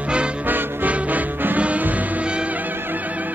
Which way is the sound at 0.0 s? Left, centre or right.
Right.